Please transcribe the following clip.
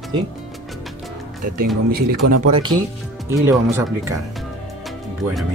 ¿Sí? Ya tengo mi silicona por aquí y le vamos a aplicar. Bueno,